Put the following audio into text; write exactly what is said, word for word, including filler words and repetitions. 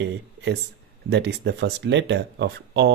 A S, that is the first letter of all.